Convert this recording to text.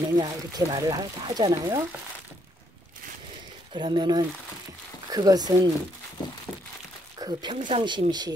이렇게 말을 하잖아요. 그러면은 그것은 그 평상심시.